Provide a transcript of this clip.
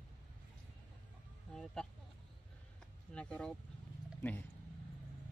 ហើយតោះណាការ៉ូប នេះ។